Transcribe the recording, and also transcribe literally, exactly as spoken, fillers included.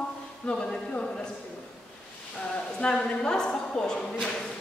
Много напевов и распевов. Знаменный глас похож, он берет.